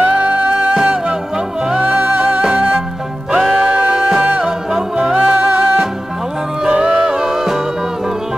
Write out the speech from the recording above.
Oh, oh, oh, oh, oh, oh, I wanna love, I wanna.